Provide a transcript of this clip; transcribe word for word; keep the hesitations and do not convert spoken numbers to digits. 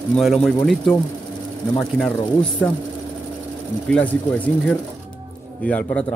Un modelo muy bonito, una máquina robusta, un clásico de Singer, ideal para trabajar.